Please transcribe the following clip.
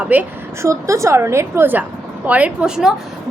হবে সত্যচরণের প্রজা। পরের প্রশ্ন,